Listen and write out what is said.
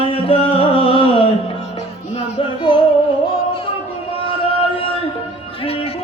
ನಂದಗೋಪಕುಮಾರಾಯ Shri.